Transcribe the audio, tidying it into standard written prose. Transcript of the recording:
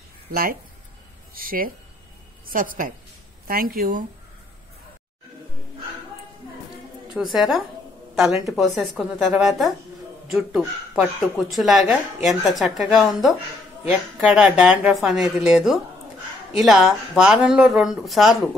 Like, share, subscribe. Thank you. చూసారా, తలంటి పోసేసుకున్న తర్వాత జుట్టు పట్టు కుచ్చులాగా ఎంత చక్కగా ఉందో, ఎక్కడ డాండ్రఫ్ అనేది లేదు. ఇలా వారంలో 2 సార్లు.